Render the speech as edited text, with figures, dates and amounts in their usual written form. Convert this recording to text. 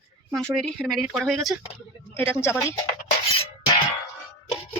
মাংস রেডি, এটা ম্যারিনেট করা হয়ে গেছে। এটা এখন চাপা দিই।